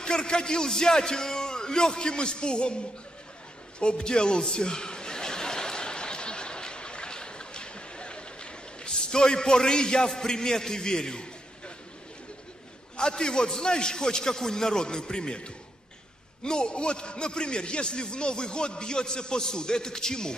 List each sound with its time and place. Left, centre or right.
0.0 s a man's voice: left
3.8 s chuckle: left
9.0 s a man's voice: left
12.9 s a man's voice: left